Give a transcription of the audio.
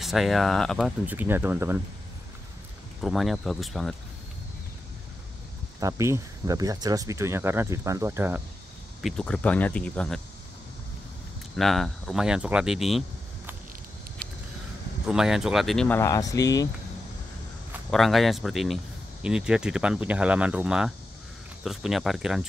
Saya tunjukin ya teman-teman. Rumahnya bagus banget. Tapi nggak bisa jelas videonya karena di depan tuh ada pintu gerbangnya tinggi banget. Nah, rumah yang coklat ini malah asli orang kaya seperti ini. Ini dia di depan punya halaman rumah, terus punya parkiran.